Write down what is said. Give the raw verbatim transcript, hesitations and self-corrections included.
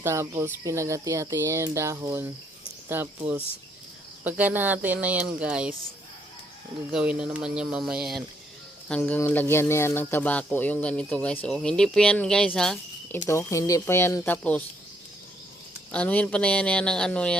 Tapos, pinaghati-hati yan yung dahon. Tapos, pagka nahati na yan guys, gagawin na naman niya mamaya yan. Hanggang lagyan niya ng tabako yung ganito guys. Oh, hindi pa yan guys ha. Ito, hindi pa yan tapos. Anuhin pa na yan yan ng ano yan.